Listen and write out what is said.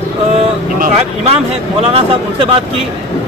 इमाम है मौलाना साहब, उनसे बात की।